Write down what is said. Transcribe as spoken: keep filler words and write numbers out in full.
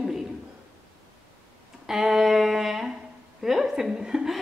Brilho. É...